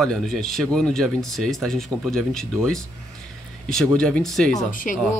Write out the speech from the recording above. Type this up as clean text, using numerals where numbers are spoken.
Olhando, gente, chegou no dia 26, tá? A gente comprou dia 22 e chegou dia 26, ó. Chegou.